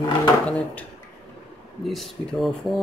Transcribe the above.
We will connect this with our phone.